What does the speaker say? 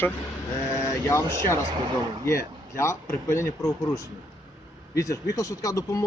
Я вам ще раз повідомив, є для припинення правопорушення. Дивіться, приїхала швидка допомога.